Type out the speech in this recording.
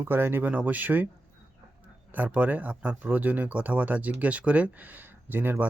করাই নেবেন অবশ্যই। তারপরে আপনার প্রয়োজনীয় কথাবার্তা জিজ্ঞেস করে জিনের।